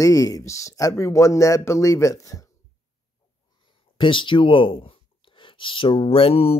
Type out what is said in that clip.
Believes, everyone that believeth, pisteuo, surrender.